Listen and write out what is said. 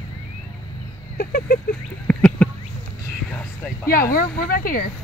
You gotta stay behind. Yeah, we're back here.